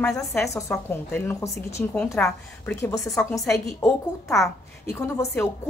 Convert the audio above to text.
Mais acesso à sua conta, ele não conseguir te encontrar, porque você só consegue ocultar. E quando você oculta,